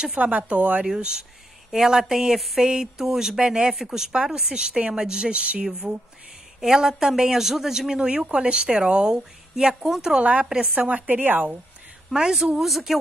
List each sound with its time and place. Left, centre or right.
0.2 s speech: right
0.8 s speech: centre
2.3 s speech: centre
2.6 s a woman's voice: centre; by 5.9 s right
6.6 s a woman's voice: centre
10.9 s a woman's voice: right
12.1 s a woman's voice: centre
12.5 s speech: centre